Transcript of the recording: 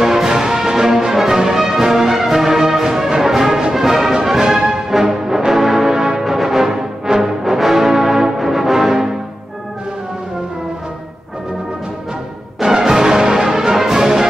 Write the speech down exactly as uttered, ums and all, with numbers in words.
(no speech)